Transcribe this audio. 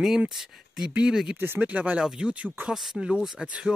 Nehmt die Bibel, gibt es mittlerweile auf YouTube kostenlos als Hörbuch.